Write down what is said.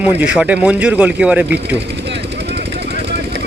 মঞ্জু, শটে মঞ্জুর, গোলকিপারে বিট্টু।